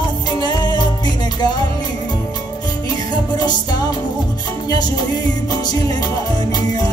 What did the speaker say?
Αθηναία την Εκάλη, είχα μπροστά μου μια ζωή που ζει λεβάνια.